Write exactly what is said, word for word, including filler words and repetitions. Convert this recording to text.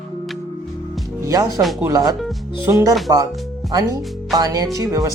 या संकुलात सुंदर बाग आणि पाण्याची व्यवस्था.